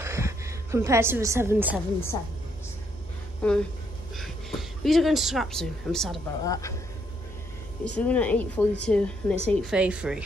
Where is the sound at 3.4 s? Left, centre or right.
Centre.